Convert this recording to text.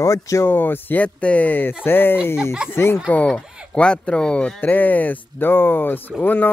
8, 7, 6, 5, 4, 3, 2, 1.